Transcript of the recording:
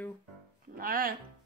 Alright.